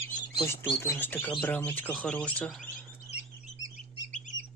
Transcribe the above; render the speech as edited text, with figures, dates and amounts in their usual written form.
Ось тут у нас така брамочка хороша.